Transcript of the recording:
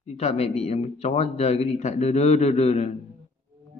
Điện thoại mày bị chó rơi cái điện thoại đơ đơ đơ đơ này.